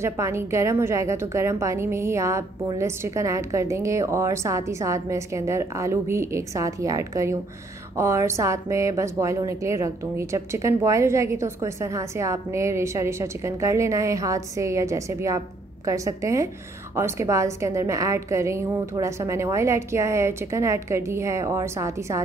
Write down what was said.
जब पानी गर्म हो जाएगा तो गर्म पानी में ही आप boneless chicken add कर देंगे और साथ ही साथ मैं इसके अंदर आलू भी एक साथ ही ऐड कर रही हूँ और साथ में बस बॉयल होने के लिए रख दूँगी। जब चिकन बॉयल हो जाएगी तो उसको इस तरह से आपने रेशा रेशा चिकन कर लेना है हाथ से या जैसे भी आप कर सकते हैं। और उसके बाद इसके अंदर मैं ऐड कर रही हूँ, थोड़ा सा मैंने ऑयल ऐड किया है, चिकन ऐड कर दी है और साथ ही साथ।